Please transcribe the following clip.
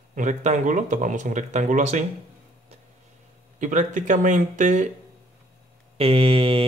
Un rectángulo, tomamos un rectángulo así y prácticamente.